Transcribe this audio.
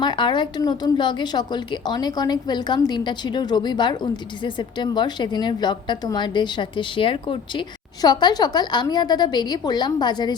আমার আরও একটা নতুন ব্লগে সকলকে অনেক অনেক welcome. দিনটা ছিল রবিবার 29শে সেপ্টেম্বর। সেদিনের ব্লগটা তোমাদের সাথে শেয়ার করছি। সকাল সকাল আমি আর দাদা বেরিয়ে পড়লাম বাজারে।